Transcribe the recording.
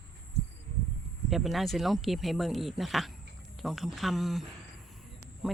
เดี๋ยวเป็นน่าจะลงคลิปให้เบิ่งอีกนะคะช่วงค่ำๆ